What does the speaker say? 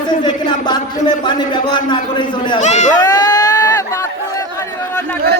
যে কিনা বাথরুমে পানি ব্যবহার না করেই চলে আসে। বাথরুমে পানি ব্যবহার না করে।